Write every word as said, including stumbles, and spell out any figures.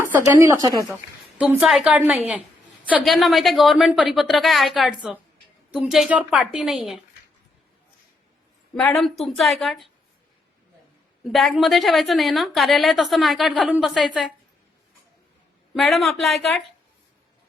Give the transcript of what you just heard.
सगळ्यांनी लक्षात ठेवायचं, तुमचं I card नाहीये. सगळ्यांना माहिती आहे गव्हर्नमेंट परिपत्रक आहे आय कार्डचं. तुमच्या याच्यावर पाटी नाहीये. मॅडम, तुमचं I card बॅगमध्ये ठेवायचं नाही ना? कार्यालयात असताना I card घालून बसायचंय. मॅडम, आपलं I card.